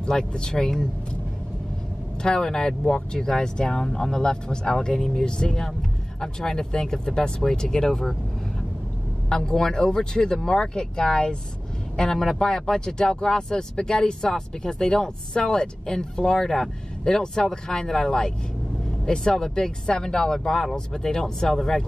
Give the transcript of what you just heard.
Like the train. Tyler and I had walked you guys down. On the left was Allegheny Museum. I'm trying to think of the best way to get over. I'm going over to the market, guys, and I'm going to buy a bunch of DelGrasso spaghetti sauce because they don't sell it in Florida. They don't sell the kind that I like. They sell the big $7 bottles, but they don't sell the regular.